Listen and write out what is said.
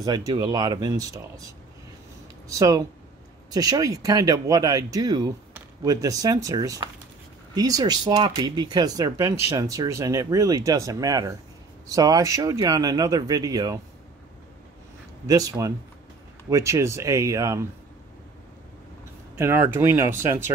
I do a lot of installs. So to show you kind of what I do with the sensors, these are sloppy because they're bench sensors and it really doesn't matter. So I showed you on another video this one, which is an Arduino sensor.